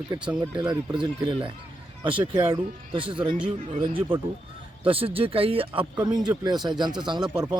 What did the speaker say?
Cricket संघटनेला represent केलेलं आहे असे खेळाडू, तसेच रणजीपटू, तसेच जे काही अपकमिंग जे प्लेयर्स आहेत, ज्यांचा चांगला परफॉर्मन्स.